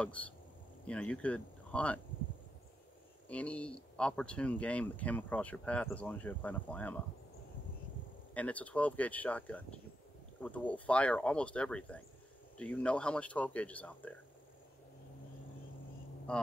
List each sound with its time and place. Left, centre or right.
0.0 s speech: centre
3.3 s speech: centre
8.4 s speech: centre
16.3 s speech: centre